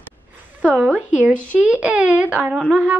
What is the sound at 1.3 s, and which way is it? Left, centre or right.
Speech, centre.